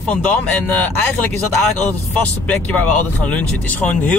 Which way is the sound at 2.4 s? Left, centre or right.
Centre.